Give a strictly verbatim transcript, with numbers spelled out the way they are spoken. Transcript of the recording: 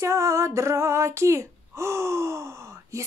Драки. И